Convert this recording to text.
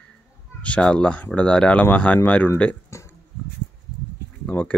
ഇൻഷാ അല്ലാഹ് ഇവിടെ ധാരാളം മഹാന്മാരുണ്ട്. നമുക്ക്.